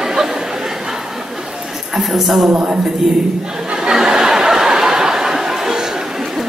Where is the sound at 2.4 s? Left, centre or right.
Right.